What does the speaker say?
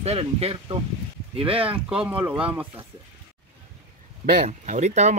Hacer el injerto y vean cómo lo vamos a hacer. Vean, ahorita vamos.